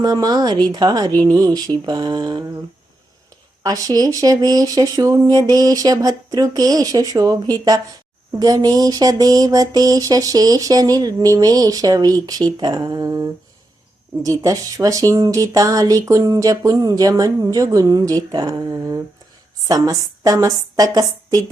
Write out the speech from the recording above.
ಮಾರಿಧಾರಿಣಿ Shiva. ಅಶೇಷವೇಷಶೂನ್ಯದೇಶಭರ್ತೃಕೇಶಶೋಭಿತ ಗಣೇಶದೇವತೇಶ ಶೇಷನಿರ್ನಿಮೇಷ Vikshita. ಜಿತಶ್ವಶಿಂಜಿತಾಲಿಕುಂಜಪುಂಜಮಂಜುಗುಂಜಿತ ಸಮಸ್ತಮಸ್ತಕಸ್ಥಿತ.